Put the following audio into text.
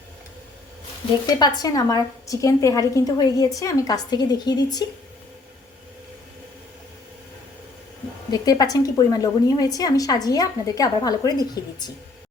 দেখতে পাচ্ছেন আমার চিকেন তেহারি কিন্তু হয়ে গিয়েছে। আমি কাছ থেকে দেখিয়ে দিচ্ছি। দেখতে পাচ্ছেন কি পরিমাণ লোভনীয় হয়েছে। আমি সাজিয়ে আপনাদেরকে আবার ভালো করে দেখিয়ে দিচ্ছি।